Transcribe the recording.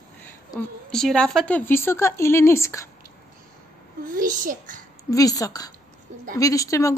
Жирафата е висока или ниска? Висока. Висока. Да. Види што има.